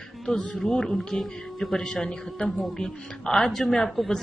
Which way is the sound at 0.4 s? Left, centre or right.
Centre.